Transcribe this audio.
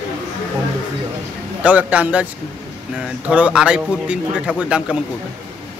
কম বেশি হয়। তাও একটা আন্দাজ, ধরো 2.5 ফুট 3 ফুটের ঠাকুরের দাম কেমন পড়বে?